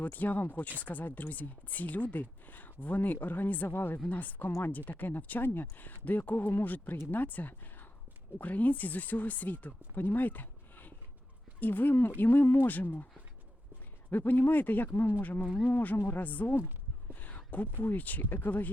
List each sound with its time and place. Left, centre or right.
0.0 s speech: left
3.7 s speech: left
4.1 s speech: left
9.9 s a sound: left
11.6 s speech: left
14.1 s speech: left